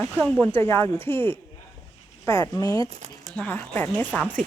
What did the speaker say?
เครื่องบนจะยาวอยู่ที่ 8 เมตรนะคะ8เมตร30